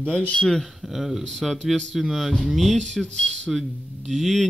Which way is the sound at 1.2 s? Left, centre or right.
Centre.